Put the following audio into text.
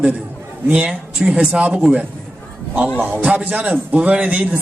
Dedi. Niye? Çünkü hesabı kuvvetli. Allah Allah. Tabii canım. Bu böyle değildi.